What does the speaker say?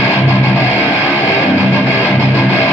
(no speech)